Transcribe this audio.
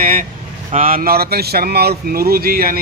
नवरत्न शर्मा उर्फ नूरू जी, यानी।